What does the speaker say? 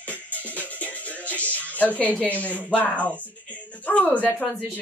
Okay, Jaemin. Wow. Ooh, that transition.